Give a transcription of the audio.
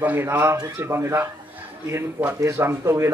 Bangin a, huchibangin a, i hinkhuate zang tou in.